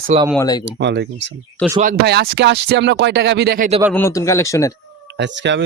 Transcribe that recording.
আসসালামু আলাইকুম। ওয়ালাইকুম সালাম। তো সোহাগ ভাই, আজকে আসছি আমরা কয়টা গাভি দেখাইতে পারবো নতুন কালেকশনের? আজকে আমি